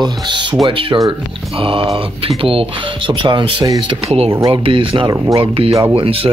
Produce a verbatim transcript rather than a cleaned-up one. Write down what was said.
Sweatshirt. Uh, people sometimes say it's the pullover rugby. It's not a rugby, I wouldn't say.